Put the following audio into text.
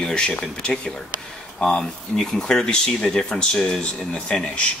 Dealership in particular. And you can clearly see the differences in the finish.